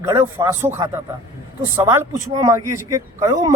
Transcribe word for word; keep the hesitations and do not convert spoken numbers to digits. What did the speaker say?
ગળે ફાંસો ખાતા હતા. તો સવાલ પૂછવા માંગીએ છીએ કે કયો